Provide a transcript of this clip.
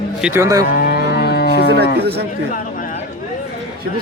किती वंदा आहे हो? शिजन आहे तिचं सांगतोय.